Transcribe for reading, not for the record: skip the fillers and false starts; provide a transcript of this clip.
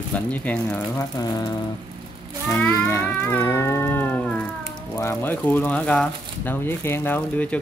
Lãnh giấy khen rồi phát mang về nhà. Ồ, quà mới khui luôn hả con? Đâu giấy khen đâu, đưa cho.